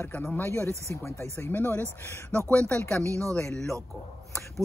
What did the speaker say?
Arcanos mayores y 56 menores, nos cuenta el camino del loco.